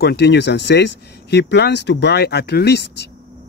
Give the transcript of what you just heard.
Continues and says he plans to buy at least